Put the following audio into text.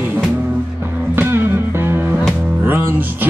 Runs.